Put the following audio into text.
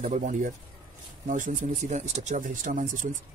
Double bond here. Now students, when you see the structure of the histamine students,